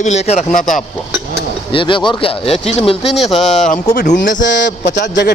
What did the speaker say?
भी लेके रखना था आपको। ये देखो, और क्या ये चीज़ मिलती नहीं है सर, हमको भी ढूंढने से 50 जगह।